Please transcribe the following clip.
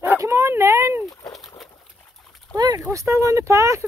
Right, come on then. Look, we're still on the path.